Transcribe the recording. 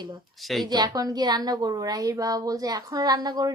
এই যে এখন গিয়ে রান্না করবো, রাহির বাবা বলছে এখনো রান্না করো।